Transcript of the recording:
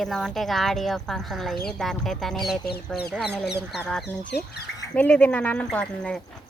అంటే ఇక ఆడియో ఫంక్షన్లు అయ్యి దానికైతే అనిల్ అయితే వెళ్ళిపోయాడు. అనిల్ వెళ్ళిన తర్వాత నుంచి మెల్లి తిన్నాను, అన్నం పోతుంది.